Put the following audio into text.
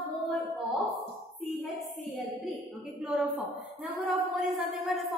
Mole of CHCl3, okay, chloroform. Number of mole is nothing but the